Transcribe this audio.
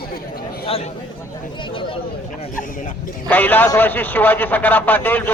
कैलासवासी शिवाजी सखाराम पाटील.